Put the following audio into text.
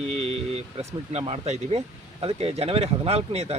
ಈ ಪ್ರೆಸ್ ಮೀಟ್ನ ಮಾಡ್ತಾ ಇದ್ದೀವಿ. ಅದಕ್ಕೆ ಜನವರಿ 14ನೇ.